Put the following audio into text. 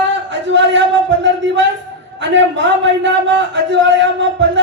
અજવાળિયામાં 15 દિવસ અને મા મહિનામાં અજવાળિયામાં 15.